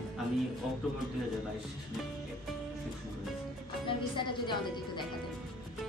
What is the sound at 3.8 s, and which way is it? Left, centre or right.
Speech, centre.